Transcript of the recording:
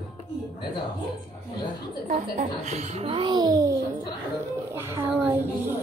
Netter, oder? Hi. How are you?